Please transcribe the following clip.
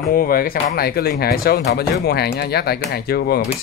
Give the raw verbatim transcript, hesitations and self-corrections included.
Mua về cái sản phẩm này cứ liên hệ số điện thoại bên dưới mua hàng nha, giá tại cửa hàng chưa bao gồm.